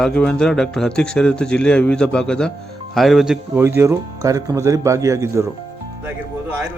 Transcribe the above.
Raghavendra, doctor ಹತೀಕ್ ಸೇರಿದಂತೆ ಜಿಲ್ಲೆಯ ವಿವಿಧ ಭಾಗದ ಆಯುರ್ವೇದಿಕ್ ವೈದ್ಯರು ಕಾರ್ಯಕ್ರಮದಲ್ಲಿ ಭಾಗಿಯಾಗಿದ್ದರು. ಆಗಿರ್ಬೋದು.